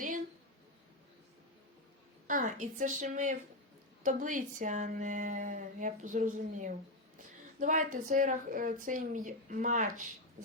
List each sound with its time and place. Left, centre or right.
2.2 s speech: right